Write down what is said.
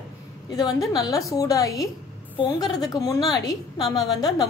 இது வந்து நல்லா சூடாகி பொங்குறதுக்கு முன்னாடி நம்ம வந்து அந்த